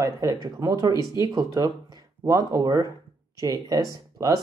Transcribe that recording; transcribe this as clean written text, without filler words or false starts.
Electrical motor is equal to 1 over Js plus.